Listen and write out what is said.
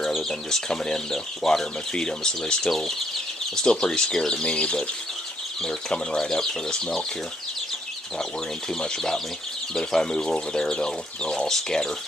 Rather than just coming in to water them and feed them, so they're still pretty scared of me, but they're coming right up for this milk here without worrying too much about me. But if I move over there, they'll all scatter.